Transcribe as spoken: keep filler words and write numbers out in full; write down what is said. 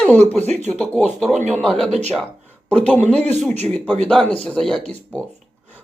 Зайняли позицію такого стороннього наглядача, притому не несучи відповідальності за якість послуг.